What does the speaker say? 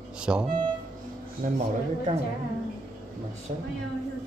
Xyov. Nag maum lawv twb keej mas saib.